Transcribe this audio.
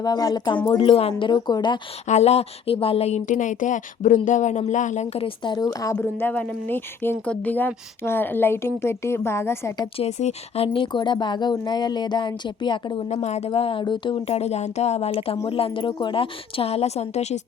వాళ్ళ తమ్ముళ్ళు అందరూ కూడా అలా వాళ్ళ ఇంటినైతే బృందావనంలా అలంకరిస్తారు. ఆ బృందావనంని ఇంకొద్దిగా లైటింగ్ పెట్టి బాగా సెటప్ చేసి అన్నీ కూడా బాగా ఉన్నాయా లేదా అని చెప్పి అక్కడ ఉన్న మాధవ అడుగుతూ ఉంటాడు. దాంతో వాళ్ళ తమ్ముళ్ళు అందరూ కూడా చాలా సంతోషిస్తారు.